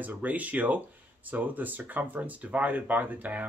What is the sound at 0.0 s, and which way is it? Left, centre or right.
Speech, right.